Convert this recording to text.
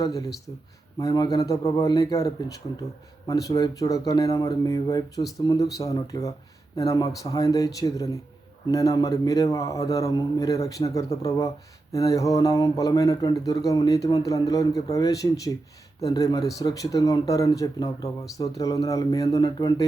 చెల్లిస్తూ మహిమ ఘనత ప్రభావాలు నీకే ఆరోపించుకుంటూ మనుషుల వైపు చూడక నైనా మరి మీ వైపు చూస్తూ ముందుకు సాగినట్లుగా నైనా మాకు సహాయం దయచేదురని, నైనా మరి మీరే ఆధారము, మీరే రక్షణకర్త ప్రభా. నైనా యెహోవా నామం బలమైనటువంటి దుర్గము, నీతిమంతులు అందులోనికి ప్రవేశించి తండ్రి మరి సురక్షితంగా ఉంటారని చెప్పిన ప్రభా. స్తోత్రాలు, వందనాలు. మీ అందున్నటువంటి.